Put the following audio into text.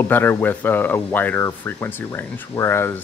Better with a wider frequency range, whereas